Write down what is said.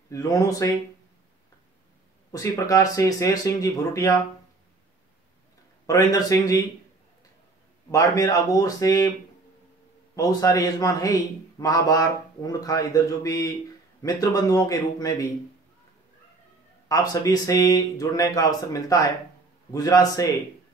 लूणू से, उसी प्रकार से शेर सिंह जी भुरुटिया, प्रविंदर सिंह जी बाड़मेर आगोर से, बहुत सारे यजमान है ही, महाबार ऊंडखा इधर जो भी मित्र बंधुओं के रूप में भी आप सभी से जुड़ने का अवसर मिलता है। गुजरात से।